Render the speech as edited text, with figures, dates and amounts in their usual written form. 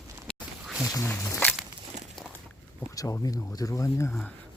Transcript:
그나저나 이 먹자 어미는 어디로 갔냐?